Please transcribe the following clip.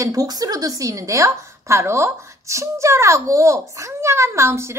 복수로도 쓰이는데요. 바로 친절하고 상냥한 마음씨를.